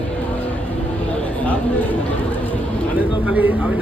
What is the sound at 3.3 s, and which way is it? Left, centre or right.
Speech, centre.